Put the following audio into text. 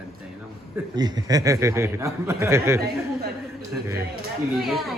ใจนำ อีหลีเด้